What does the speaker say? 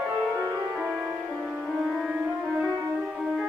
(no speech)